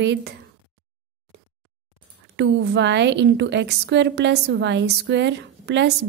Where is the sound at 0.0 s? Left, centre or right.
Right.